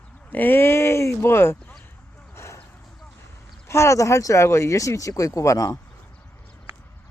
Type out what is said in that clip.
에이, 뭐 파라도 할 줄 알고 열심히 찍고 있구만.